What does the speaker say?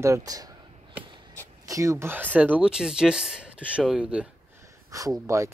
Cube saddle, which is just to show you the full bike.